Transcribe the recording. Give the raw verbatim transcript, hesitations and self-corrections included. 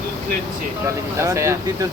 দুধ দিচ্ছি। এখন দুধ দিতে।